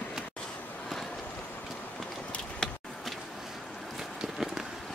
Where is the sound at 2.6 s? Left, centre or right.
Centre.